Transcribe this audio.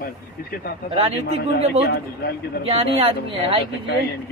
इसके साथ साथ राजनीतिक गुण के बहुत ज्ञानी आदमी है। हाई कीजिए।